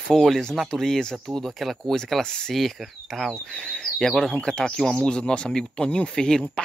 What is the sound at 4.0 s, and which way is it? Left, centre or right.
Speech, centre.